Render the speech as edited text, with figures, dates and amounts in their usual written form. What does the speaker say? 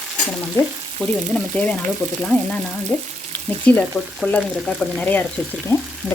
இப்போ நம்ம வந்து பொடி வந்து நம்ம தேவையான அளவு போட்டுக்கலாம். ஏன்னா நான் வந்து மிக்சியில் கொள்ளாதுங்கிறக்காக கொஞ்சம் நிறைய அரைச்சி வச்சுருக்கேன். இந்த.